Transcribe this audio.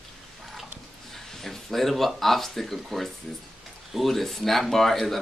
Wow. Inflatable obstacle courses. Ooh, the snack bar is